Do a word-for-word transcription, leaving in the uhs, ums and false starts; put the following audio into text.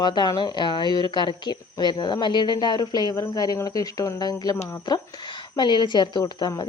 അതാണ് ഈ ഒരു കറിക്ക് വരുന്നത്. മല്ലിയിലേന്റെ ആ ഒരു ഫ്ലേവറും കാര്യങ്ങളൊക്കെ ഇഷ്ടമുണ്ടെങ്കിൽ മാത്രം മല്ലിയില ചേർത്ത് കൊടുത്താൽ മതി.